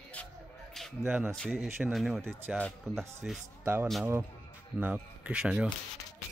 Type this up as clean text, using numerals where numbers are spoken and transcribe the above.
Ndia na si'i xiꞌin na ñuꞌu titia kundasi tava na yoꞌo, na kixa yoꞌo.